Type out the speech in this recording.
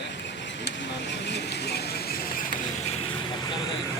వింటున్నాను, చూస్తున్నాను. మరి పర్సనల్గా.